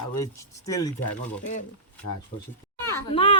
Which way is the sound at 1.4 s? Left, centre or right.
Left.